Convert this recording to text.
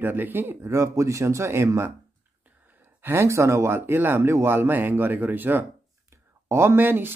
लेखेँ र position छ एममा। ह्याङ्स on a wall, यसलाई हामीले वालमा ह्याङ गरेको रहेछ। A man.